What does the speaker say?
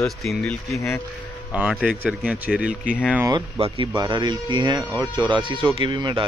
10 3 reel की हैं, 8 एक चरखियाँ 6 रील की हैं और बाकी 12 रील की हैं। और 8400 की भी मैं डाल।